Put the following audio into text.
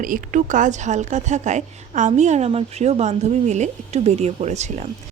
একটু কাজ হালকা থাকায় আমি আর আমার প্রিয় বান্ধবী মিলে একটু বেরিয়ে পড়েছিলাম।